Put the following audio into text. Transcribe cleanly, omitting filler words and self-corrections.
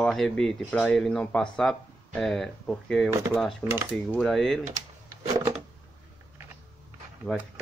O arrebite para ele não passar, porque o plástico não segura ele. Vai ficar.